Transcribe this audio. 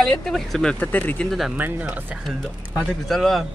Caliente, güey. Se me está derritiendo la mano, o sea, no. Pasta de cristal, va.